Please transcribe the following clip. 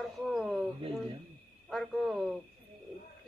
अर्को।